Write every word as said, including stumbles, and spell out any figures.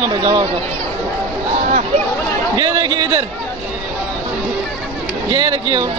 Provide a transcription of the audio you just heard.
भाई जाओ। ये देखिए इधर, ये देखिए।